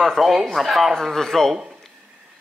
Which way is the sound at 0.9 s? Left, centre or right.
Centre.